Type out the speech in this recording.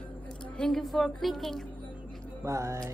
Thank you for clicking. Bye.